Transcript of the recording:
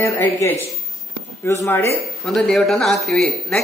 8 gauge use ಮಾಡಿ ಒಂದು layout ಅನ್ನು ಹಾಕ್ತಿವಿ. ನೆಕ್ಸ್ಟ್.